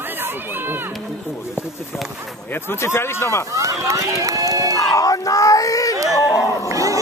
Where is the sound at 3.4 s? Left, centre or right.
Right.